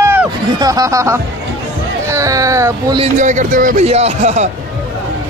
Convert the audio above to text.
Full enjoy करते हुए भैया।